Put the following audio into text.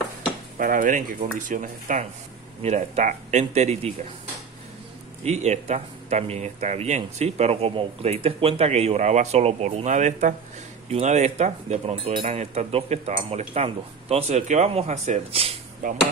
Para ver en qué condiciones están. Mira, está enteritica. Y esta también está bien, ¿sí? Pero como te diste cuenta que lloraba solo por una de estas y una de estas, de pronto eran estas dos que estaban molestando. Entonces, ¿qué vamos a hacer? Vamos a